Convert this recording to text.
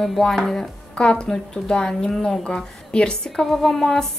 бане, капнуть туда немного персикового масла.